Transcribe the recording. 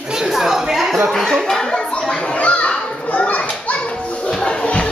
How about twinkle?